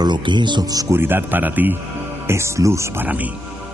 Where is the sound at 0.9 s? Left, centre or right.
Right.